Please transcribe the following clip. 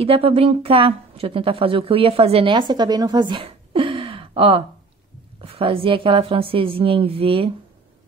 E dá pra brincar. Deixa eu tentar fazer o que eu ia fazer nessa e acabei não fazendo. Ó, fazer aquela francesinha em V.